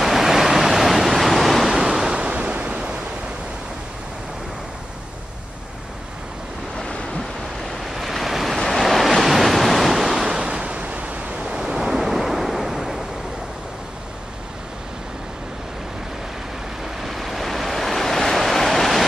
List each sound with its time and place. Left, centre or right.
0.0 s waves: centre
1.8 s waves: centre
7.8 s waves: centre
10.4 s waves: right
11.6 s waves: centre
16.8 s waves: centre